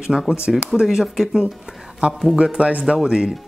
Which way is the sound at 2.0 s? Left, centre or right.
Right.